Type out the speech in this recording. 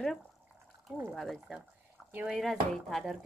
አበዛው። የወይራ ዘይት አደርግ።